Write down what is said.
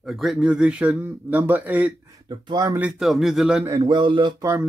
A great musician. Number 8, the Prime Minister of New Zealand and well-loved Prime